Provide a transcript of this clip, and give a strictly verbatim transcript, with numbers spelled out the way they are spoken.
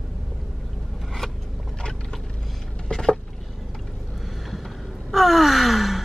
Ah.